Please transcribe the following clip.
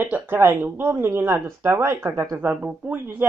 Это крайне удобно, не надо вставать, когда ты забыл пульт взять.